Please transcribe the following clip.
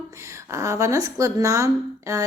Вона складна.